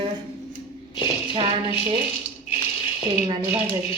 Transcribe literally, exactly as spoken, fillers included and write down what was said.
छान असे शेंगदाणे भाजायचे.